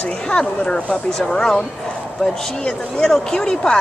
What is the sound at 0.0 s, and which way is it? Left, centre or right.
Speech, left.